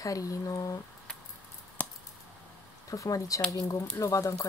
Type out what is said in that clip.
Carino, profuma di chewing gum, lo vado ancora.